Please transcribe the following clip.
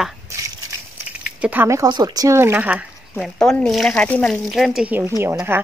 จะทำให้เขาสดชื่นนะคะ เหมือนต้นนี้นะคะ ที่มันเริ่มจะเหี่ยวๆนะคะ